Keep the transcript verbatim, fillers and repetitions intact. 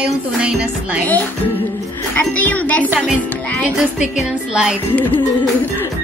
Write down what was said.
Yung tunay na slime. Ito yung best Yung sa amin, slime. Ito sticky ng slime.